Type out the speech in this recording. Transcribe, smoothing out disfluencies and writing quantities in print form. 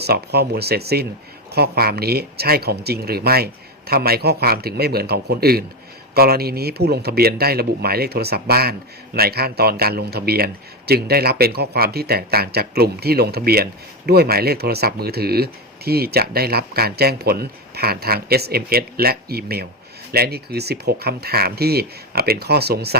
สอบข้อมูลเสร็จสิ้น ข้อความนี้ใช่ของจริงหรือไม่ทำไมข้อความถึงไม่เหมือนของคนอื่น กรณีนี้ผู้ลงทะเบียนได้ระบุหมายเลขโทรศัพท์บ้าน ในขั้นตอนการลงทะเบียน จึงได้รับเป็นข้อความที่แตกต่างจากกลุ่มที่ลงทะเบียน ด้วยหมายเลขโทรศัพท์มือถือ ที่จะได้รับการแจ้งผลผ่านทาง SMS และอีเมล และนี่คือ 16 คำถามที่เป็นข้อสงสัย